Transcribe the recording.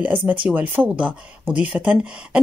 الأزمة والفوضى، مضيفة أن.